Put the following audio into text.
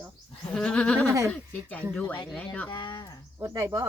เสียใจด้วยแหล้วเนาะ จ้า อดได้บ่